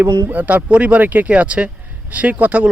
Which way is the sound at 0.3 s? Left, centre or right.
Right.